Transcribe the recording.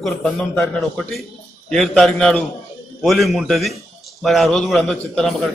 19 తారీఖు నాడు ఒకటి, 7 తారీఖు నాడు పోలింగ్ ఉంటుంది. మరి ఆ రోజు కూడా అందరూ చిత్తరామ.